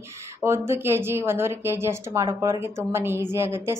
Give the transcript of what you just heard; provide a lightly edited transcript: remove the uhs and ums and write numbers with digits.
1 kg 1.5 kg ಅಷ್ಟು ಮಾಡ್ಕೊಳ್ಳೋರಿಗೆ ತುಂಬಾ easy ಆಗುತ್ತೆ.